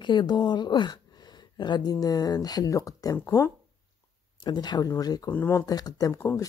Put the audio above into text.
كيدور. غادي نحلو قدامكم، غادي نحاول نوريكم نمونطي قدامكم باش.